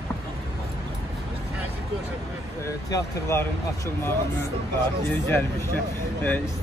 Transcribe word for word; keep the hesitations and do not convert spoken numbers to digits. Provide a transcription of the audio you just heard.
Teatrların açılmağını da yeri gəlmişkən.